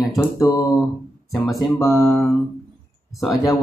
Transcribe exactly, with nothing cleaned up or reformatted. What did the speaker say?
Contoh, sembang-sembang, soal jawab.